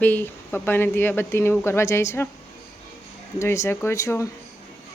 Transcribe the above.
બી પપ્પાને દીવાબત્તીને એવું કરવા જાય છે, જોઈ શકો છો.